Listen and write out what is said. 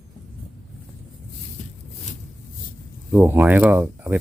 ลูกหอยก็เอาไป